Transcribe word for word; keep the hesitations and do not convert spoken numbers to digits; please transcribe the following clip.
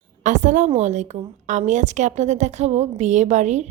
আসসালামু আলাইকুম। আমি আজকে আপনাদের দেখাবো বিয়ে বাড়ির।